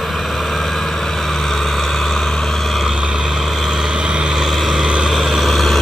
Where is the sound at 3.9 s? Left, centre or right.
Centre.